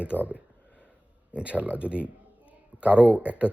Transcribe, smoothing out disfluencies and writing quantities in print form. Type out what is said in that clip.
নিতে হবে ইনশাল্লাহ। যদি কারো একটা।